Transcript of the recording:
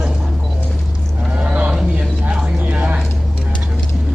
เอาให้เนียนเอาให้เนียนได้